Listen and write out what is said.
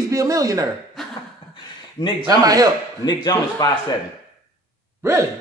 Be a millionaire. Nick Jonas. That might help. Nick Jonas 5'7". Really?